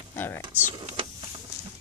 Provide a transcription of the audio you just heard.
Alright.